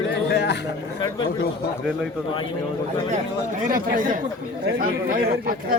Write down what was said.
ಅದೆಲ್ಲ.